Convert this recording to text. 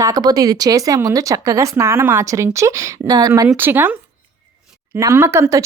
కాకపోతే ఇది చేసే ముందు చక్కగా స్నానం ఆచరించి మంచిగా నమ్మకంతో.